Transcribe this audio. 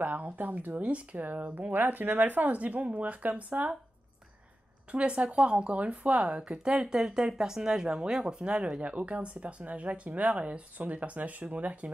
Bah, en termes de risque, bon voilà. Puis même à la fin, on se dit, bon, mourir comme ça, tout laisse à croire, encore une fois, que tel, tel, tel personnage va mourir. Au final, il n'y a aucun de ces personnages-là qui meurt, et ce sont des personnages secondaires qui meurent.